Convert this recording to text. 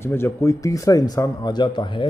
में जब कोई तीसरा इंसान आ जाता है।